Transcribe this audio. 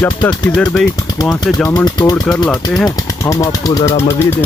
जब तक खिज़र भाई वहाँ से जामुन तोड़ कर लाते हैं, हम आपको ज़रा मज़ीद।